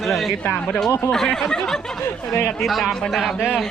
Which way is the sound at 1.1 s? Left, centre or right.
Centre.